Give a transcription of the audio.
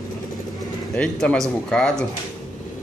Eita, mais um bocado.